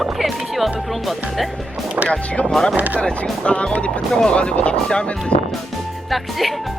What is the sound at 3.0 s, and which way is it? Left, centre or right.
Speech, left.